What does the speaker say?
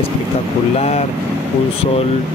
Espectacular, un sol.